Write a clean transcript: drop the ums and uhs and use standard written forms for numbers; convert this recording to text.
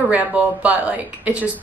Ramble, but like it's just